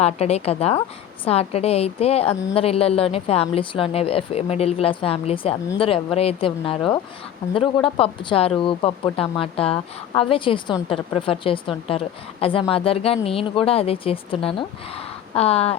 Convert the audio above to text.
Saturday కదా, Saturday అయితే అందరి ఇళ్ళల్లోనే ఫ్యామిలీస్లోనే middle class families అందరూ ఎవరైతే ఉన్నారో అందరూ కూడా పప్పుచారు, పప్పు టమాటా అవే చేస్తూ ఉంటారు, ప్రిఫర్ చేస్తూ ఉంటారు. యాజ్ అ మదర్గా నేను కూడా అదే చేస్తున్నాను.